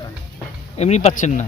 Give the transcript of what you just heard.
এমনি পাচ্ছেন না।